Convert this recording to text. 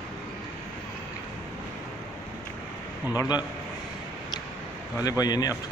Onlar da galiba yeni yaptık.